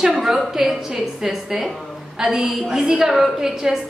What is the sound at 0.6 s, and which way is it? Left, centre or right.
A woman's voice, centre.